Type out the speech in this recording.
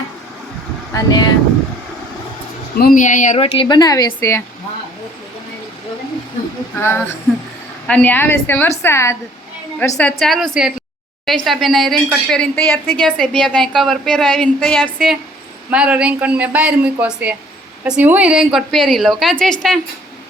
અને મમ્મી અહીંયા રોટલી બનાવે છે. હા, અને આવે છે વરસાદ. વરસાદ ચાલુ છે એટલે ચેષ્ટાબેન અહીં રેનકોટ પહેરીને તૈયાર થઈ ગયા છે. બે કાંઈ કવર પહેરાવીને તૈયાર છે. મારો રેનકોટ મેં બહાર મૂક્યો છે, પછી હું રેનકોટ પહેરી લઉં. કાં ચેષ્ટા?